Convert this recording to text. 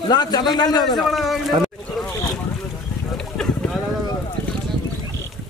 না, চাঁদা।